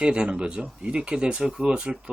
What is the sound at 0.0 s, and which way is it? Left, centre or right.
Speech, centre.